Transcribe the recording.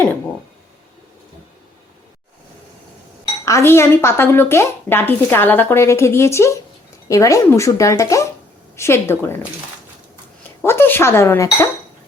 নেব। আগেই আমি পাতাগুলোকে ডাঁটি থেকে আলাদা করে রেখে দিয়েছি। এবারে মুসুর ডালটাকে সেদ্ধ করে নেব। অতি সাধারণ একটা।